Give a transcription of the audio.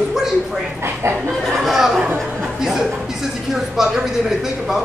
What are you praying for? He says he cares about everything I think about.